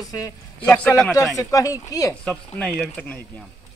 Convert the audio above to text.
से या कलेक्टर से कहीं किए? सब नहीं, अभी तक नहीं किया।